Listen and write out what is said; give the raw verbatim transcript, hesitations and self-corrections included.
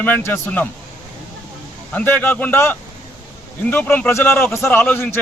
Demand చేస్తున్నాం. అంతేకాకుండా హిందూపురం ప్రజలారా, ఒకసారి ఆలోచించండి.